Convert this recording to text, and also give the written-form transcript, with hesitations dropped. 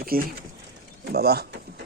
কি বাবা।